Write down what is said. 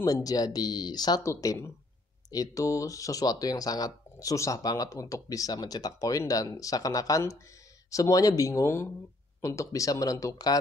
Menjadi satu tim itu sesuatu yang sangat susah banget untuk bisa mencetak poin dan seakan-akan semuanya bingung untuk bisa menentukan.